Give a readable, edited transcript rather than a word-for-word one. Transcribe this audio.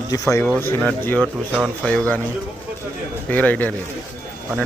5 సినర్జియో 275 కానీ పేరు ఐడియా లేదు. 12.